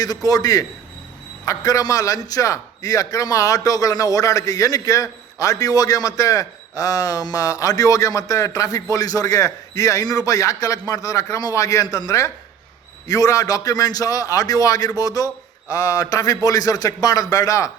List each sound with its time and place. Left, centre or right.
0.0 s a man's voice: left